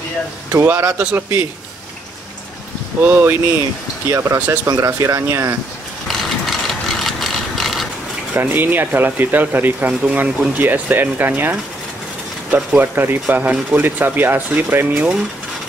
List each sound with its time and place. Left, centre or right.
0.5 s speech: right
3.1 s speech: right
6.0 s ratchet: centre
8.4 s speech: right